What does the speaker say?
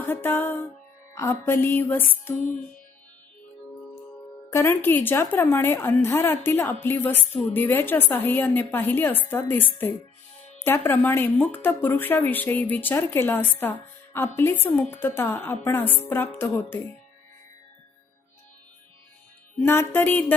पाहता आपली वस्तू. कारण की ज्याप्रमाणे अंधारातील आपली वस्तू दिव्याच्या साहाय्याने पाहिली असता दिसते, त्याप्रमाणे मुक्त पुरुषाविषयी विचार केला असता आपलीच मुक्तता आपणास प्राप्त होते. नातरी.